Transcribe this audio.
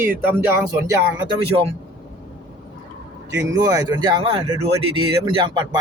ตำยางสวนยางครับท่านผู้ชม จริงด้วยสวนยางว่าเดี๋ยวดูให้ดีๆเดี๋ยวมันยางปัดใบ